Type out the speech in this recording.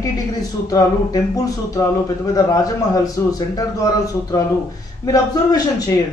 Degree సూత్రాలు, temple సూత్రాలు, పెద్ద పెద్ద రాజమహల్స్, సెంటర్ ద్వారాల సూత్రాలు మీరు అబ్జర్వేషన్ చేయండి.